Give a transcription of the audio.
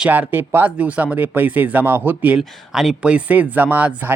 4 ते 5 दिवसामध्ये पैसे जमा होतील आणि पैसे जमा झाले.